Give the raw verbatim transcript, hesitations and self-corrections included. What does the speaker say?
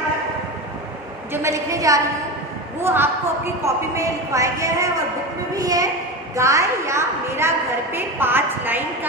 जो मैं लिखने जा रही हूँ वो आपको आपकी कॉपी में लिखवाया गया है और बुक में भी है। गाय या मेरा घर पे पांच लाइन का।